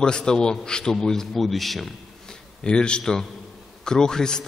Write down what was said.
Образ того, что будет в будущем. И говорит, что кровь Христа.